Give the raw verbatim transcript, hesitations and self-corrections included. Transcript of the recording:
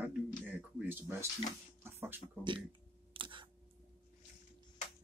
I do, yeah, Colgate's the best too. I fucks with Colgate.